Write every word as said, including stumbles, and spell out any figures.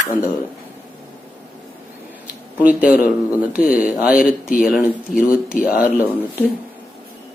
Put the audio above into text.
வந்தவர். புலித்தேவர் அவர்கள் வந்துட்டு ஆயிரத்தி எழுநூத்தி இருபத்தி ஆறில் வந்துட்டு.